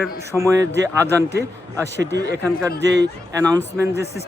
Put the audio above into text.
সময়ের যে আজানটি, সেটি এখানকার যেই অ্যানাউন্সমেন্ট যে